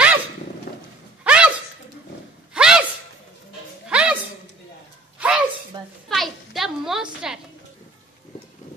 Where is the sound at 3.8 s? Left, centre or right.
Centre.